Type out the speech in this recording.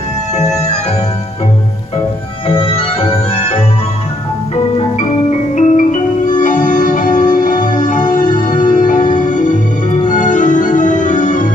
(no speech)